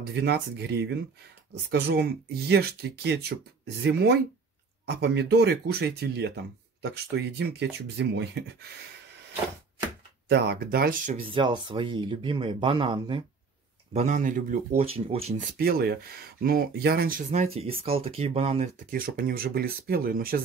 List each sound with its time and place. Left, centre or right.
0.1 s speech: right
10.2 s speech: right
11.1 s speech: right
13.9 s speech: right
18.9 s speech: right